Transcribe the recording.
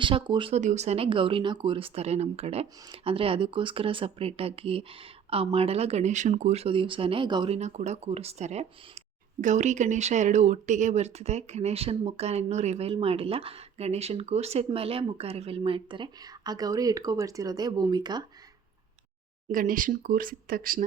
ಗಣೇಶ ಕೂರಿಸೋ ದಿವಸನೇ ಗೌರಿನ ಕೂರಿಸ್ತಾರೆ ನಮ್ಮ ಕಡೆ. ಅಂದರೆ ಅದಕ್ಕೋಸ್ಕರ ಸಪ್ರೇಟಾಗಿ ಮಾಡಲ್ಲ, ಗಣೇಶನ ಕೂರಿಸೋ ದಿವಸನೇ ಗೌರಿನ ಕೂಡ ಕೂರಿಸ್ತಾರೆ. ಗೌರಿ ಗಣೇಶ ಎರಡು ಒಟ್ಟಿಗೆ ಬರ್ತದೆ. ಗಣೇಶನ ಮುಖ ಇನ್ನೂ ರಿವೀಲ್ ಮಾಡಿಲ್ಲ. ಗಣೇಶನ ಕೂರಿಸಿದ ಮೇಲೆ ಮುಖ ರಿವೀಲ್ ಮಾಡ್ತಾರೆ. ಆ ಗೌರಿ ಇಟ್ಕೊ ಬರ್ತಿರೋದೇ ಭೂಮಿಕಾ. ಗಣೇಶನ ಕೂರಿಸಿದ ತಕ್ಷಣ.